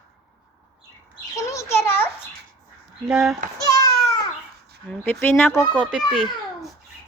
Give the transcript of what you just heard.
Can we get out? La. Yeah! Pipi na, Coco, pipi.